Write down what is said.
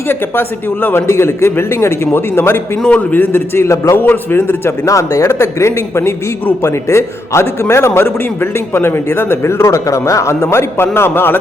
அதிக கெப்பாசிட்டி உள்ள வண்டிகளுக்கு வெல்டிங் அடிக்கும் போது இந்த மாதிரி பின் ஹோல் விழுந்துருச்சு இல்ல ப்ளவ் ஹோல்ஸ் விழுந்துருச்சு அப்படின்னா அந்த இடத்த கிரைண்டிங் பண்ணி we group பண்ணிட்டு அதுக்கு மேல மறுபடியும் வெல்டிங் பண்ண வேண்டியது அந்த வெல்டரோட கடமை. அந்த மாதிரி பண்ணாம.